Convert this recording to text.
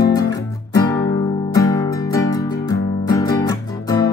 (no speech)